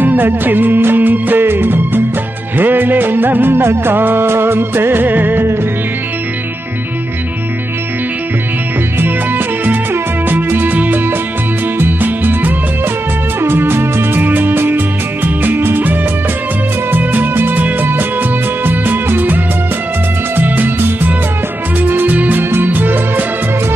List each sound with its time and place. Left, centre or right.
0.0 s music: right
9.0 s music: right
13.4 s music: right
22.4 s music: right